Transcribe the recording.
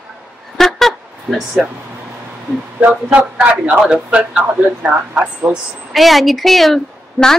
那行，要大点，然后我就分，然后我就拿石头洗。哎呀，你可以拿。